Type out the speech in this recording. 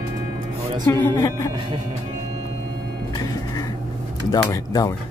Ahora sí. Dame, dame.